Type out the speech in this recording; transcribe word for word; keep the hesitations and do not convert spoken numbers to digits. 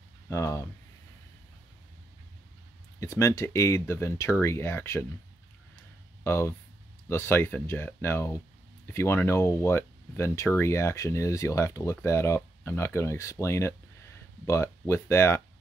Um, it's meant to aid the Venturi action of the siphon jet. Now, if you want to know what Venturi action is, you'll have to look that up. I'm not gonna explain it, but with that,